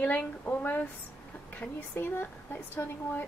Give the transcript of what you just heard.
Almost. Can you see that? That it's turning white?